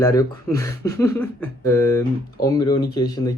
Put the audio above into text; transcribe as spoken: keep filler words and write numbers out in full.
Yok. Eee, on bir on iki yaşındaki.